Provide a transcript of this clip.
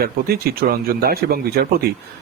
বিচারপতি চিত্তরঞ্জন দাস এবং বিচারপতি